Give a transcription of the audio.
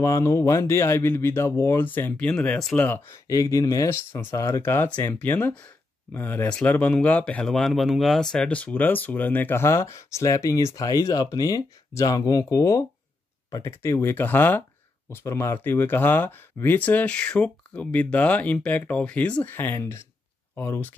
हो। One day I will be the world champion wrestler. एक दिन मैं संसार का चैंपियन रेसलर बनूंगा, पहलवान बनूंगा। सेड सूरज, सूरज ने कहा, slapping his thighs, अपने जांघों को पटकते हुए कहा, उस पर मारते हुए कहा, which shook with the impact of his hand, और उसकी।